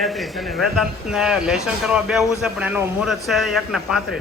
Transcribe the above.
33 અને વેદાંતને લેસન કરવા બેહવું છે, પણ એનું મુહૂર્ત છે 1:35.